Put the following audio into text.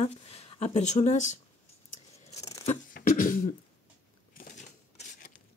A personas.